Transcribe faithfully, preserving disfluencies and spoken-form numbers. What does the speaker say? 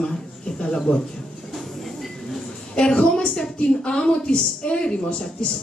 Και τα λαμπόκια. Ερχόμαστε από την άμμο της έρημος, από τις